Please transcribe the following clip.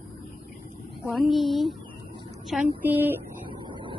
Wangi, cantik.